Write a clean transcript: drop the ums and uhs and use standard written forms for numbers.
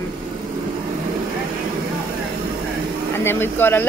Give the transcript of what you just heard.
And then we've got a